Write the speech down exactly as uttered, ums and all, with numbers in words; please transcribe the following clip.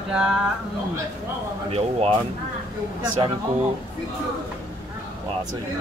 牛丸、香菇，哇，这。